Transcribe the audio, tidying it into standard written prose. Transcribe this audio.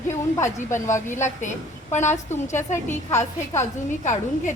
घेऊन भाजी बनवावी लागते, पण आज तुमच्यासाठी खास हे काजू मी काढून घेतले.